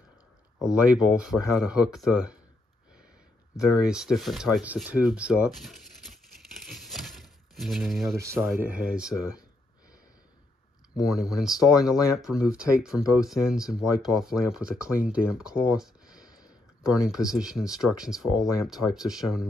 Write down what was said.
A label for how to hook the various different types of tubes up. And then on the other side it has a warning. When installing a lamp, remove tape from both ends and wipe off lamp with a clean, damp cloth. Burning position instructions for all lamp types are shown.